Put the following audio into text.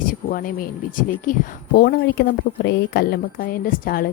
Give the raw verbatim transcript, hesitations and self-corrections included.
പോവുകയാണെങ്കിൽ മെയിൻ ബീച്ചിലേക്ക്. പോണ വഴിക്ക് നമുക്ക് കുറേ കല്ലുമ്മക്കായന്റെ സ്റ്റാൾ.